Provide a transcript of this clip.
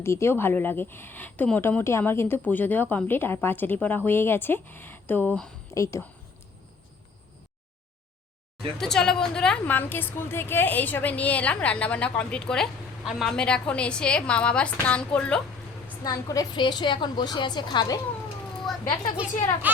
দিতেও ভালো লাগে। তো মোটামুটি আমার কিন্তু পুজো দেওয়া কমপ্লিট, আর পাঁচালি পড়া হয়ে গেছে। তো এই তো। তো চলো বন্ধুরা, মামকে স্কুল থেকে এইসবে নিয়ে এলাম রান্নাবান্না কমপ্লিট করে। আর মামের এখন এসে মামা আবার স্নান করলো, স্নান করে ফ্রেশ হয়ে এখন বসে আছে, খাবে। ব্যাগটা গুছিয়ে রাখো।